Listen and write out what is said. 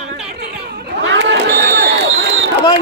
Come on.